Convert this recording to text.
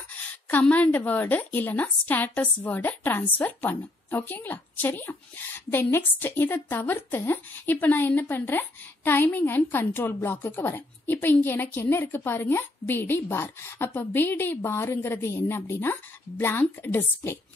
Command word இல்லைன்னா status வேர்டை transfer பண்ணும். ஓகேங்களா? சரியா? Then next இதை தவிர்த்து இப்ப நான் என்ன பண்றேன், timing and control பிளாக்குக்கு வரேன். இப்ப இங்க எனக்கு என்ன இருக்கு பாருங்க, பிடி பார். அப்ப பிடி பாருங்கிறது என்ன அப்படின்னா பிளாங்க் டிஸ்பிளே.